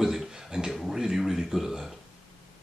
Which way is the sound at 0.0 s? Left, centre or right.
Centre.